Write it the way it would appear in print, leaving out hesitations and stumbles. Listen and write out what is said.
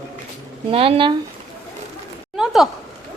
ના ના, નહોતો.